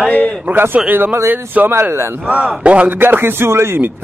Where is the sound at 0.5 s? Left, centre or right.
Right.